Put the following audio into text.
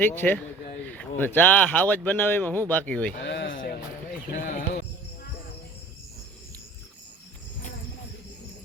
ઠીક છે. ચા હાવ જ બનાવે એમાં શું બાકી હોય?